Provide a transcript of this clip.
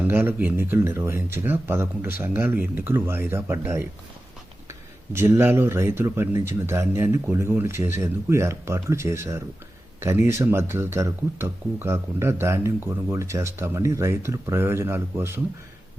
సంఘాలకు ఎన్నికలు నిర్వహించగా 11 సంఘాలు ఎన్నికలు వాయిదా పడ్డాయి. జిల్లాలో రైతులు పండించిన ధాన్యాన్ని కొనుగోలు చేసేందుకు ఏర్పాట్లు చేశారు. కనీస మద్దతు ధరకు తక్కువ కాకుండా ధాన్యం కొనుగోలు చేస్తామని, రైతుల ప్రయోజనాల కోసం.